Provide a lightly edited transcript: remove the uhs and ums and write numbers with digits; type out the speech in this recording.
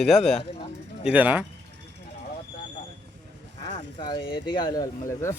ఇదే అదే ఇదేనా? అంత ఏది కాదు మళ్ళీ.